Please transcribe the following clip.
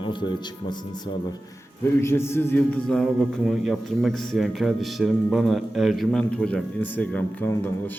Ortaya çıkmasını sağlar. Ve ücretsiz yıldızname bakımı yaptırmak isteyen kardeşlerim bana Ercüment Hocam Instagram kanalından.